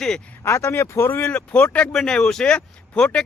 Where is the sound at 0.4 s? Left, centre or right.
Left.